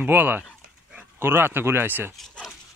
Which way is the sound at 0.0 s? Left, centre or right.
Centre.